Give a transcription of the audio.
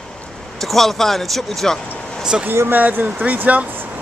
To qualify in a triple jump. So can you imagine 3 jumps?